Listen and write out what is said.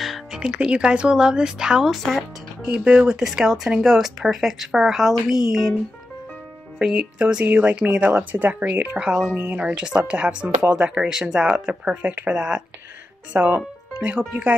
I think that you guys will love this towel set. HeyBoo with the skeleton and ghost, perfect for Halloween. For you, those of you like me that love to decorate for Halloween or just love to have some fall decorations out, they're perfect for that. So I hope you guys